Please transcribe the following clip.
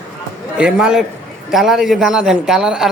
এই মালের কালার, এই যে দানা দেন কালার আর।